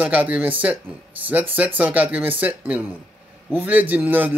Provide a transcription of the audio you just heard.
787 moun. 787 mil moun. Ou vle di m nan.